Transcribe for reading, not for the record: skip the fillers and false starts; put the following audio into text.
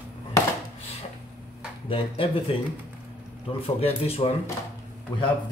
Then everything, don't forget this one. We have